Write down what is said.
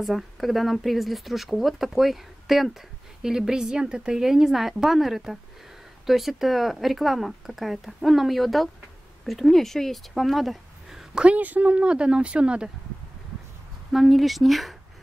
Когда нам привезли стружку, вот такой тент или брезент это, или я не знаю, баннер это. То есть это реклама какая-то. Он нам ее отдал. Говорит, у меня еще есть, вам надо? Конечно, нам надо, нам все надо. Нам не лишнее.